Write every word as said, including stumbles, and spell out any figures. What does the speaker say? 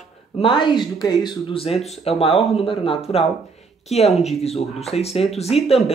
Mais do que isso, duzentos é o maior número natural, que é um divisor do seiscentos e também